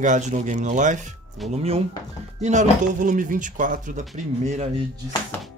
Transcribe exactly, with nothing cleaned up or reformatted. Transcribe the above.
De No Game No Life, volume um, e Naruto, volume vinte e quatro da primeira edição.